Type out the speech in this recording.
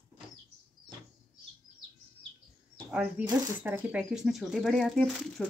और वीवर्स इस तरह के पैकेट्स में छोटे बड़े आते हैं।